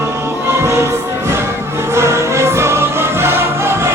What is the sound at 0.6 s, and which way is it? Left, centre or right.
Music, right.